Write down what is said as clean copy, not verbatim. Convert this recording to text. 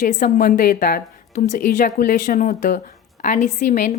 संबंध येतात, तुमचं इजॅक्युलेशन होतं आणि सिमेन.